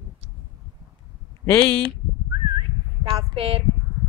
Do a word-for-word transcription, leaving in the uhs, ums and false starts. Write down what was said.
Lei? Casper.